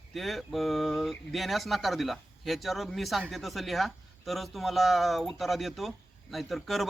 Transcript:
ते देण्यास नकार दिला. ह्याच्यावर मी सांगते तसं लिहा तरच तुम्हाला उतारा देतो, नाहीतर कर.